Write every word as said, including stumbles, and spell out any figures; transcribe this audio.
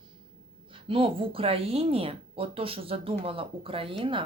Но в Україні, от то, що задумала Україна,